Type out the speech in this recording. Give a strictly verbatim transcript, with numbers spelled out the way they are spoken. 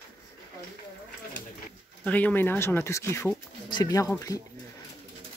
Rayon ménage, on a tout ce qu'il faut. C'est bien rempli.